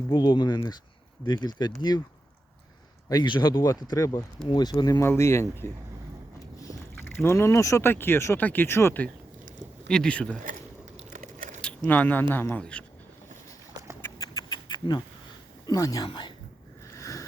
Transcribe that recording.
Було в мене декілька днів, а їх же годувати треба. Ось вони маленькі. Ну, ну, ну, що таке? Що таке? Чого ти? Іди сюди. На, малышка. На, нямай.